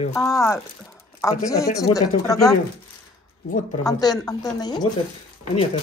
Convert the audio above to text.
А где эти вот это рога? Укрепление. Вот провод. Антенна есть? Вот это. Нет,